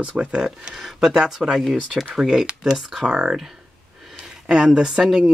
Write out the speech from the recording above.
With it, but that's what I used to create this card. And the Sending